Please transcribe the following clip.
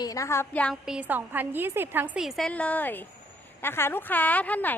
นะคะยางปี 2020 ทั้ง 4 เส้นเลย นะคะ ลูกค้าท่านไหน